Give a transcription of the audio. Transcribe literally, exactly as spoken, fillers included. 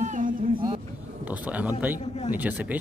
दोस्तों अहमद भाई नीचे से पेच।